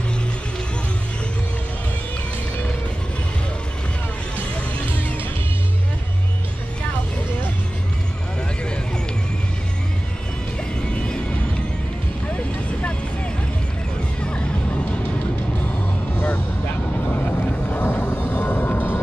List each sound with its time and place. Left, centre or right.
12.3 s vehicle: left
17.1 s vehicle: left
17.8 s vehicle: left
18.3 s music: left